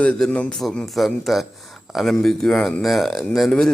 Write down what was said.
വിതരണം സംസ്ഥാനത്ത് ആരംഭിക്കുകയാണ്. നിലവിൽ.